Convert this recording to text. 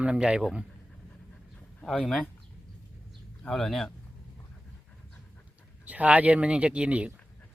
ลำไยผม เอาอีกไหม เอาเหรอเนี่ย ชาเย็นมันยังจะกินอีก